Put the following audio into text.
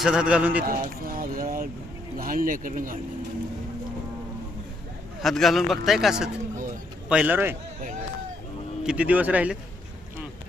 हात घालून देते. असं लहान लेकरं घालतात. हात घालून बघताय का असत? होय. पहिला रोय. पहिलं. किती दिवस राहिलेत?